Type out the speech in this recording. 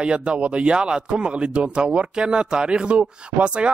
Ayaa daawadayaal aad ku maqli doontaan warkeena. Taariikhdu waa.